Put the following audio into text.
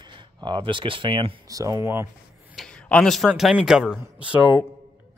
Viscous fan. So on this front timing cover, so.